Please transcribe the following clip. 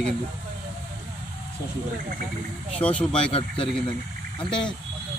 జరిగింది, social boycott జరిగిందని. అంటే.